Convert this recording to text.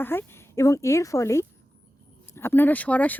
হয় এবং এর ফলেই আপনারা সরাসরি।